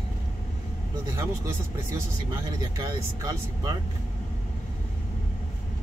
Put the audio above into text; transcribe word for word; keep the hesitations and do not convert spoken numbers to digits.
Los dejamos con estas preciosas imágenes de acá de Scalzi Park.